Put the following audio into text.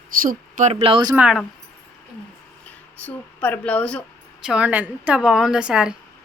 Super blouse madam, super blouse. చూడండి ఎంత బాగుందో శారీ.